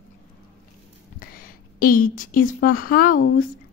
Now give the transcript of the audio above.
H is for house.